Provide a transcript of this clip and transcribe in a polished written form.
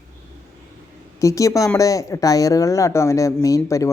കിക്കി ഇപ്പോൾ നമ്മുടെ ടയറുകളിലാട്ടോ അവന്റെ മെയിൻ പരിപാടി.